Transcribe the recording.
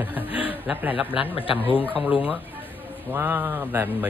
Lấp la lấp lánh mà trầm hương không luôn á. Wow, và.